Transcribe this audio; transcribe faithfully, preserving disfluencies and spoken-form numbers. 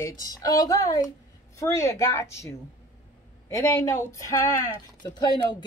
Bitch. Okay? Freya got you. It ain't no time to play no